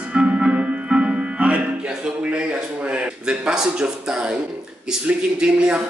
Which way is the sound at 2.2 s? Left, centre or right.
Right.